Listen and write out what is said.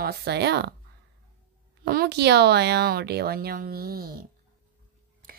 나왔어요. 너무 귀여워요, 우리 원영이.